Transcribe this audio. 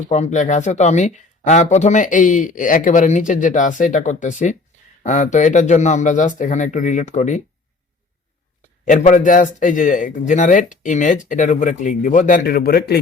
Prompt লেখা আছে। তো আমি প্রথমে এই একেবারে নিচের যেটা আছে এটা করতেছি। তো এটার জন্য আমরা জাস্ট এখানে একটু রিলোড করি। এরপরে জাস্ট এই যে জেনারেট ইমেজ, এটার উপরে ক্লিক দিব। দেন এটার উপরে ক্লিক।